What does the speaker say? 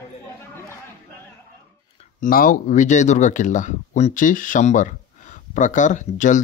नाव विजयदुर्ग किल्ला, उंची 100, प्रकार जल.